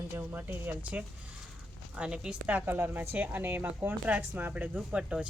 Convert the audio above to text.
જેવું મટીરિયલ છે અને પિસ્તા કલરમાં છે અને એમાં કોન્ટ્રાસ્ટમાં આપણે દુપટ્ટો.